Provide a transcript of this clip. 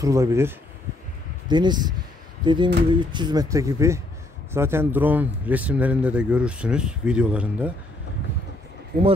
Oturulabilir. Deniz dediğim gibi 300 metre gibi. Zaten drone resimlerinde de görürsünüz, videolarında. Umarım.